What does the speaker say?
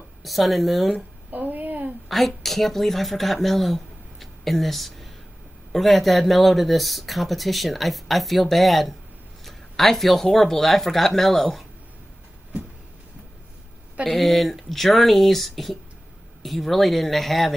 Sun and Moon. Oh, yeah. I can't believe I forgot Mellow in this. We're going to have to add Mellow to this competition. I feel bad. I feel horrible that I forgot Mellow. But in Journeys, he really didn't have